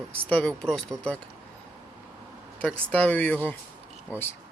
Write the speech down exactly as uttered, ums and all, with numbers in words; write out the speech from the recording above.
Ставив просто так. Так ставив його. Ось.